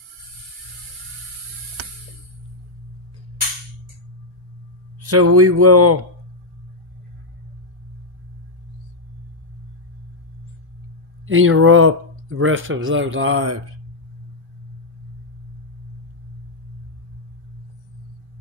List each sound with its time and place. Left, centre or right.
5.0 s speech: right
11.2 s speech: right